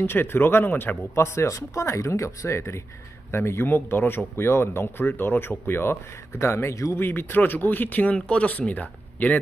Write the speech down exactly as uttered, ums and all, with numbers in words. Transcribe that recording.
근처에 들어가는 건 잘 못 봤어요. 숨거나 이런 게 없어요, 애들이. 그 다음에 유목 널어줬고요. 넝쿨 널어줬고요. 그 다음에 유브이비 틀어주고 히팅은 꺼줬습니다. 얘네.